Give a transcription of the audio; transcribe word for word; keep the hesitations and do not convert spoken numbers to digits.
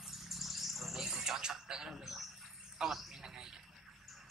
លេងកុំចោះឆក់ទៅលេងតតមានថ្ងៃ។